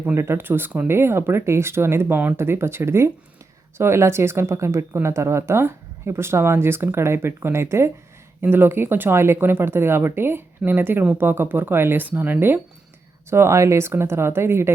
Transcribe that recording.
ఉండేటట్టు చూసుకోండి, అప్పుడే టేస్ట్ అనేది బాగుంటుంది పచ్చడిది. సో ఇలా చేసుకొని పక్కన పెట్టుకున్న తర్వాత ఇప్పుడు స్టవ్ ఆన్ చేసుకుని కడాయి పెట్టుకొని అయితే ఇందులోకి కొంచెం ఆయిల్ ఎక్కువనే పడుతుంది కాబట్టి నేనైతే ఇక్కడ 3/4 కప్పు వరకు ఆయిల్ వేస్తున్నానండి. సో ఆయిల్ వేసుకున్న తర్వాత ఇది హీట్.